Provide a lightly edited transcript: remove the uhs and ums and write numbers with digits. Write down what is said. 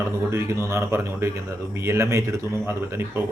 നടന്നുകൊണ്ടിരിക്കുന്നു എന്നാണ് പറഞ്ഞുകൊണ്ടിരിക്കുന്നത്. BLM ഏറ്റെടുത്തു, അതുപോലെ തന്നെ ഇപ്പോൾ